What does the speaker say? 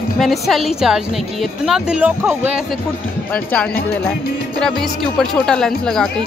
मैंने सेल ही चार्ज नहीं की, इतना दिल औखा हुआ है ऐसे कुट पर चाड़ने के दिल है। फिर अभी इसके ऊपर छोटा लेंस लगा के।